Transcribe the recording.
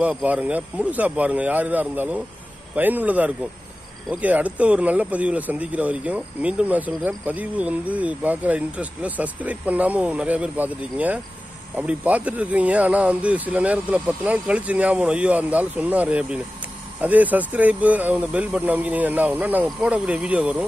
பாருங்க, முழுசா பாருங்க, யாருதான் இருந்தாலும் பயனுள்ளதா இருக்கும். ஓகே, அடுத்த ஒரு நல்ல பதிவுல சந்திக்கிற வரைக்கும் மீண்டும் நான் சொல்றேன், பதிவு வந்து பார்க்குற இன்ட்ரெஸ்ட்ல சப்ஸ்கிரைப் பண்ணாம நிறைய பேர் பார்த்துட்டு இருக்கீங்க. அப்படி பார்த்துட்டு இருக்கீங்க, ஆனா வந்து சில நேரத்துல 10 நாள் கழிச்சு ஞாபகம், ஐயோ அந்த ஆள் சொன்னாரே அப்படின்னு. அதே சப்ஸ்கிரைப் அந்த பெல் பட்டன் அமைக்கினீங்க என்ன ஆகும்னா நாங்கள் போடக்கூடிய வீடியோ வரும்.